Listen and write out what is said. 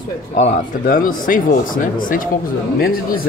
Olha lá, tá dando 100 volts, né? 100 e poucos, menos de 200.